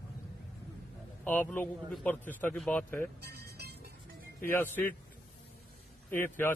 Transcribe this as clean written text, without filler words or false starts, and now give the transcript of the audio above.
आप लोगों की भी प्रतिष्ठा की बात है। यह सीट ऐतिहासिक।